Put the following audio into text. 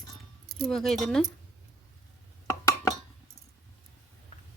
ಇವಾಗ ಇದನ್ನು.